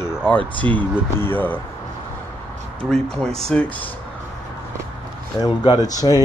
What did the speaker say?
RT with the 3.6, and we've got a chain.